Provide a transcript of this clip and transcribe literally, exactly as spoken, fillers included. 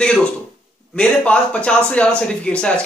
देखिए दोस्तों, मेरे पास पचास से ज्यादा सर्टिफिकेट्स है आज।